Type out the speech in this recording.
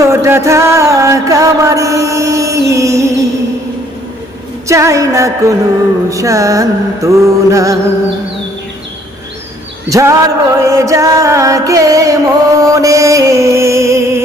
ওটা থাক আমারই, চাই না কোনো সান্ত্বনা। ঝড় বয়ে যাকে মনে।